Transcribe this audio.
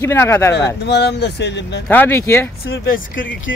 2000'e kadar var. Numaramı da söyleyeyim ben. Tabii ki. 0542.